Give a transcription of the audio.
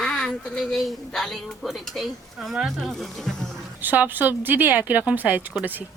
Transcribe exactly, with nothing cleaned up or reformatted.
হ্যাঁ, তাহলে এই ডালের উপরেতেই। আমরা তো সবজি কাটা সব সবজিরই একই রকম সাইজ করেছি।